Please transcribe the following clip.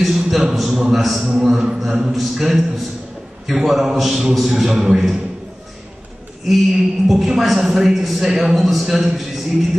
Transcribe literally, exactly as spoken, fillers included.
Escutamos uma, numa, num dos cânticos que o coral nos trouxe hoje à noite. E um pouquinho mais à frente, é um dos cânticos dizia que